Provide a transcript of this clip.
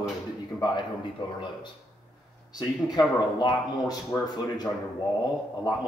Wood that you can buy at Home Depot or Lowe's. So you can cover a lot more square footage on your wall, a lot more.